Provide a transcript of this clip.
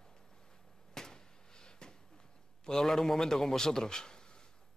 ¿Puedo hablar un momento con vosotros?